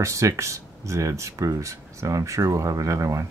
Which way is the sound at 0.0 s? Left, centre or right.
Right.